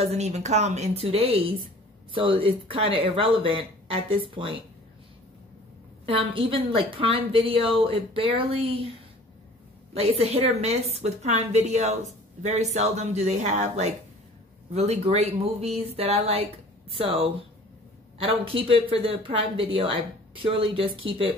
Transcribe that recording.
Doesn't even come in 2 days. So it's kind of irrelevant at this point. Even like Prime Video, it barely, like it's a hit or miss with Prime Videos. Very seldom do they have like really great movies that I like. So I don't keep it for the Prime Video. I purely just keep it.